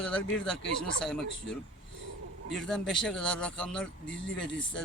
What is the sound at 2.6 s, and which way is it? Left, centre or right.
Speech, centre.